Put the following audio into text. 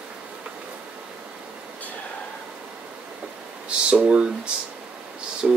Swords.